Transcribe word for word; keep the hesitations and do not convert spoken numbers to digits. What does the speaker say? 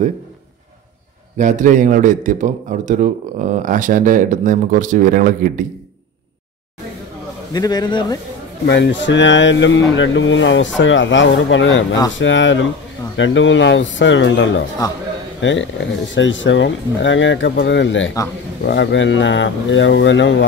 രാത്രി ഞങ്ങളവിടെ എത്തിയപ്പം അവിടുത്തെ ഒരു ആശാന്റെ അടുത്ത് നിന്ന് നമുക്ക് കുറച്ച് വിവരങ്ങളൊക്കെ കിട്ടി. ഇതിന്റെ പേരെന്താ പറഞ്ഞത്? മനുഷ്യനായാലും രണ്ട് മൂന്ന് അവസ്ഥകൾ, അതാ അവർ പറഞ്ഞത്. മനുഷ്യനായാലും രണ്ട് മൂന്ന് അവസ്ഥകളുണ്ടല്ലോ. ഏ ശൈശവം അങ്ങനെയൊക്കെ പറഞ്ഞില്ലേ, പിന്നെ യൗവനം.